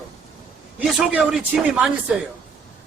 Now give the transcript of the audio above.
이 속에 우리 짐이 많이 있어요.